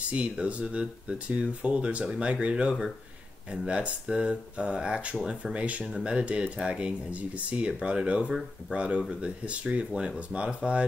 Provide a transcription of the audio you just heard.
See, those are the two folders that we migrated over, and that's the actual information, the metadata tagging. As you can see, it brought it over. It brought over the history of when it was modified.